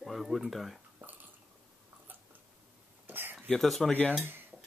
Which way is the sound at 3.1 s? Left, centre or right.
Right.